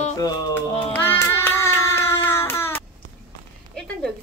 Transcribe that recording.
일단 여기.